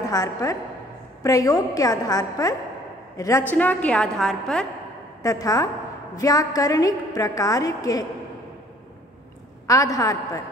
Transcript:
आधार पर, प्रयोग के आधार पर, रचना के आधार पर तथा व्याकरणिक प्रकार के आधार पर।